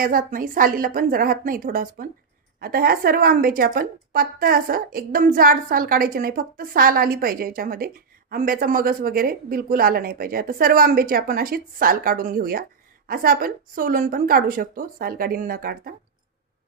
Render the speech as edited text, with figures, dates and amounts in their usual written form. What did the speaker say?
जात नाही, सालीला पण राहत नाही थोडाच पण. आता ह्या सर्व आंब्याचे आपण पातळ असं एकदम जाड साल काढायचे नाही, फक्त साल आली पाहिजे याच्यामध्ये, आंब्याचा मगज वगैरे बिलकुल आला नाही पाहिजे. आता सर्व आंब्याची आपण अशीच साल काढून घेऊया. असं आपण सोलून पण काढू शकतो साल काढीन न काढता.